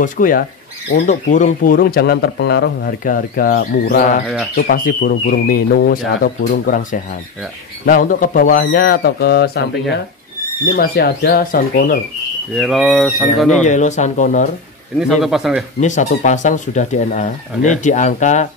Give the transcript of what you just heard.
Bosku ya, untuk burung-burung jangan terpengaruh harga-harga murah, ya. Itu pasti burung-burung minus atau burung kurang sehat. Ya. Nah, untuk ke bawahnya atau ke sampingnya, ini masih ada sun conure. Yellow sun conure. Ini yellow sun conure. Ini satu pasang ya? Ini satu pasang sudah DNA. Ini di angka